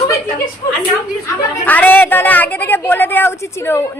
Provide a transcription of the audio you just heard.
আরে তাহলে আগে থেকে বলে দেওয়া উচিত ছিল।